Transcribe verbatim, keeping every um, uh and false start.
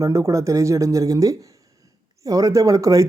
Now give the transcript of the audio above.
రెండు కూడా తెలియజేయడం జరిగింది. ఎవరైతే మనకు రైతు.